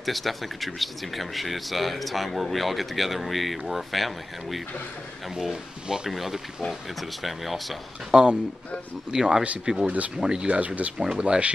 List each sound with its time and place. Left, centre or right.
0.0 s speech: centre
5.3 s speech: centre
8.1 s speech: centre
9.8 s speech: right
10.1 s speech: centre
10.4 s speech: right
11.0 s speech: right